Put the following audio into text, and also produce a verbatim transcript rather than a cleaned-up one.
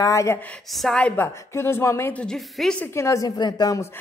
Saiba que nos momentos difíceis que nós enfrentamos,